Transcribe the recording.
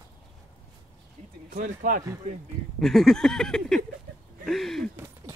Clean the clock, Ethan.